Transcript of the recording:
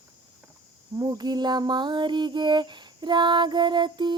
ಮುಗಿಲ ಮಾರಿಗೆ ರಾಗರತಿ.